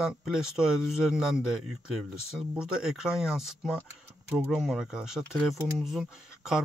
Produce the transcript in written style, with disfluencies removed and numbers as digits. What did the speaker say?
Play Store üzerinden de yükleyebilirsiniz. Burada ekran yansıtma programı var arkadaşlar. Telefonunuzun